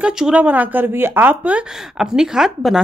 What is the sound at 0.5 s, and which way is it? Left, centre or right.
Speech, right.